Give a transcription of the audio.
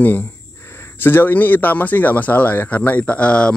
Sejauh ini Itama sih nggak masalah ya, karena